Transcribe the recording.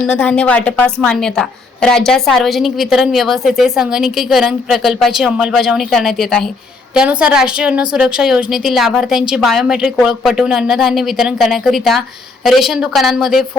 अन्नधान्य वाटपास मान्यता. राज्यात सार्वजनिक वितरण व्यवस्थेचे संगणकीकरण प्रकल्पाची अंमलबजावणी करण्यात येत आहे. त्यानुसार राष्ट्रीय अन्न सुरक्षा योजनेतील लाभार्थ्यांची बायोमेट्रिक ओळख पटवून अन्नधान्य वितरण करण्याकरिता रेशन दुकानांमध्ये.